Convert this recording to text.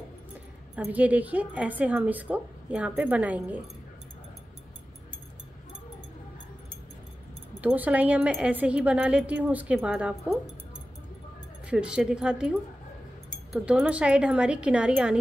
अब ये देखिए ऐसे हम इसको यहाँ पे बनाएंगे। दो सिलाइयाँ मैं ऐसे ही बना लेती हूँ, उसके बाद आपको फिर से दिखाती हूँ। तो दोनों साइड हमारी किनारी आनी।